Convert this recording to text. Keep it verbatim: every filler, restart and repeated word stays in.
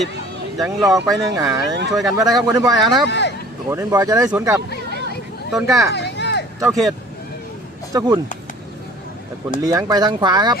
ยังหลอกไปหนึ่งอ่ายังช่วยกันไว้ได้ครับโกลเด้นบอยอ่ะนะครับโกลเด้นบอยจะได้สวนกับ ต้นกล้า เจ้าเขต เจ้าคุณ เจ้าคุณเลี้ยงไปทางขวาครับ